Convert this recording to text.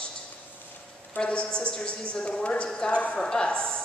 Brothers and sisters, these are the words of God for us.